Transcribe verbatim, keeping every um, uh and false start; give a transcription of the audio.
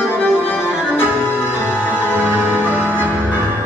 (no speech)